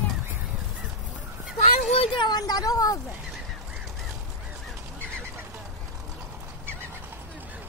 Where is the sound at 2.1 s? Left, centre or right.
Left.